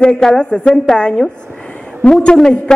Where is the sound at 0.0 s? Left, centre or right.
Centre.